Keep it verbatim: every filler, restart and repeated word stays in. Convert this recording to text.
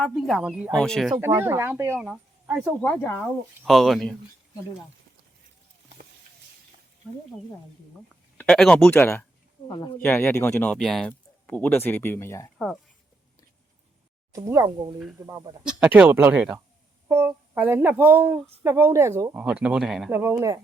ပြီးတာပါဒီ ဟုတ်ရှင့် စုပ်ဖွားကြ သမီးကိုရောင်းပေးအောင်နော် အဲ့စုပ်ဖွားကြအောင်လို့ ဟုတ်ဟုတ်နေ မတွေ့လားဘာလဲဘာဖြစ်လာလဲဒီနော် အဲ့အဲ့ကောင်ပိုးကြတာ ဟုတ်လား ရရဒီကောင်ကျွန်တော်ပြန်ပိုးပိုးတက်ဆေးလေးပေးပေးမယ်ရ ဟုတ်တဘူးအောင်ကုန်လေးဒီမှာပတ်တာ အထက်ကိုဘယ်လောက်ထည့်တော့ ဟိုဘာလဲနှစ်ဖုံးနှစ်ဖုံးတဲ့ဆို ဟုတ်နှစ်ဖုံးထည့်ခိုင်းတာ နှစ်ဖုံးနဲ့။